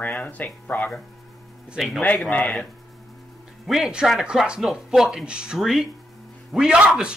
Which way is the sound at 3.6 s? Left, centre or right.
Centre.